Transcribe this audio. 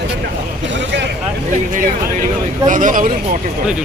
Our photo.